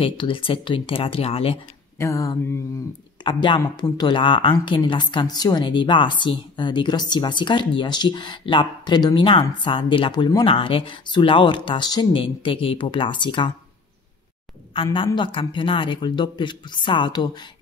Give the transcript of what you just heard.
Del setto interatriale. Abbiamo appunto anche nella scansione dei vasi, dei grossi vasi cardiaci, la predominanza della polmonare sulla aorta ascendente che è ipoplasica. Andando a campionare col Doppler pulsato